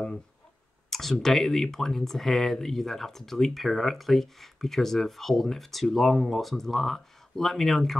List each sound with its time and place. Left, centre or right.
0.8 s speech: centre